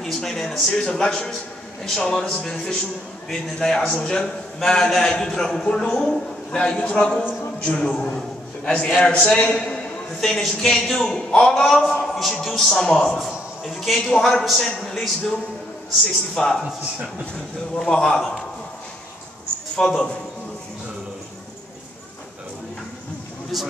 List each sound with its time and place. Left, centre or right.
0.0 s a man's voice: centre
10.2 s a man's voice: centre
13.2 s a man's voice: centre
17.7 s a man's voice: centre
19.8 s a man's voice: centre
23.5 s a man's voice: centre